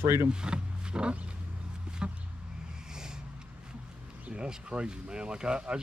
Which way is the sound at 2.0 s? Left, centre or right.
Right.